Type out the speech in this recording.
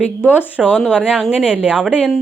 Big boss show എന്ന് പറഞ്ഞാൽ അങ്ങനെയല്ലേ? അവിടെ.